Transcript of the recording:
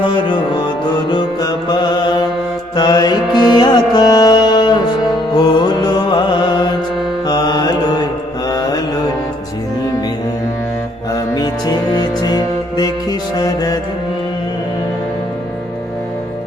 রোদর কাপা, তাই কি আকাশ হলো আজ আলোয় আলোয় ঝিলমিল। আমি চেয়ে চেয়ে দেখি সারাদিন।